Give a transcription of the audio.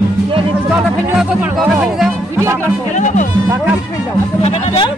জলে ফেলে দাও তো, জলে ফেলে দাও। ফেলে দেবো? ফেলে দাও।